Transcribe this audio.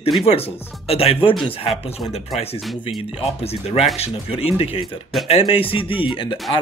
Reversals. A divergence happens when the price is moving in the opposite direction of your indicator. The MACD and the